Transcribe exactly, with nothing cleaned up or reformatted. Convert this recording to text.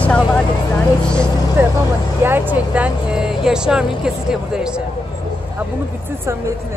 İnşallah da güzel. Kesinlikle ama gerçekten e, yaşar mıyım? Kesinlikle burada yaşarım. Ha, bunu bütün samimiyetimle.